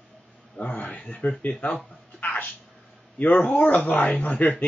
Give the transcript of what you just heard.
Alright, there we go. Oh my gosh, you're horrifying underneath.